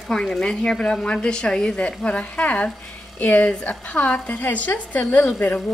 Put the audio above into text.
Pouring them in here, but I wanted to show you that what I have is a pot that has just a little bit of